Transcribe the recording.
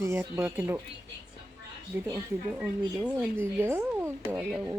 Siyat baga kino. Bido, bido, bido, bido. Kala mo.